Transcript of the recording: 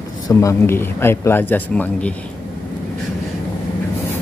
Semanggi, Plaza Semanggi.